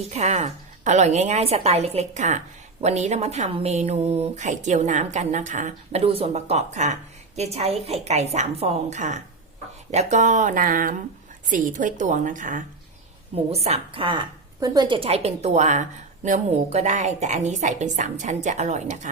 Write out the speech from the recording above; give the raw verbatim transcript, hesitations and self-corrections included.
ค่ะ อร่อยง่ายๆสไตล์เล็กๆค่ะ วันนี้เรามาทำเมนูไข่เจียวน้ำกันนะคะ มาดูส่วนประกอบค่ะ จะใช้ไข่ไก่สามฟองค่ะ แล้วก็น้ำสี่ถ้วยตวงนะคะ หมูสับค่ะ เพื่อนๆจะใช้เป็นตัวเนื้อหมูก็ได้ แต่อันนี้ใส่เป็นสามชั้นจะอร่อยนะคะ